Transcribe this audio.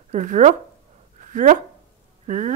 R, R, R.